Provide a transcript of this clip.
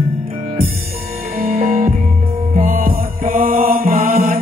Padha.